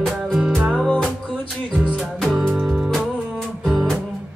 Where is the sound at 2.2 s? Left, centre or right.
Centre.